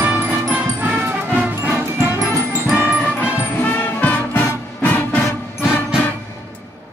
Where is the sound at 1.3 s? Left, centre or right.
Right.